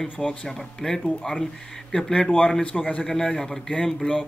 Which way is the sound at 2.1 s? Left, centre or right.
Left.